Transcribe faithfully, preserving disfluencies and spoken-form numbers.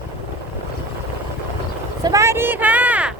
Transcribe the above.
สบายดีค่ะ